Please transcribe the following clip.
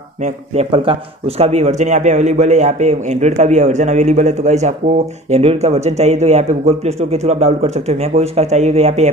Mac Apple का, उसका भी वर्जन यहाँ पे अवेलेबल है। यहाँ पे एंड्रॉइड का भी वर्जन अवेलेबल है। तो गाइस आपको एंड्रॉइड का वर्जन चाहिए तो यहाँ पे Google play store के थ्रू आप डाउनलोड कर सकते हो। मैक ओएस का चाहिए तो यहाँ पे।